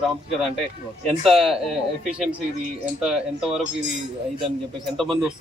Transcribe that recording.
ప్రాముఖ్యత అంటే ఎంత ఎఫిషియన్సీ ఇది, ఎంతవరకు ఇది ఇదని చెప్పేసి ఎంతమంది వస్తున్నారు?